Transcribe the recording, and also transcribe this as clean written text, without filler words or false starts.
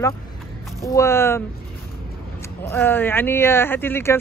و يعني هذه اللي قالت.